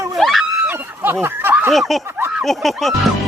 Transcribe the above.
오, 오, 오.